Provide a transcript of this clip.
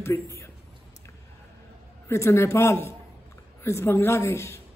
India, with Nepal, with Bangladesh.